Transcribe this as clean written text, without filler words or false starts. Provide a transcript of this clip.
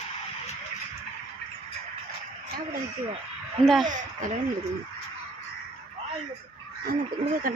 ഞാൻ ഇവിടെ നിൽക്കുവാ. എന്താ? തലവേദന എടുക്കുന്നു.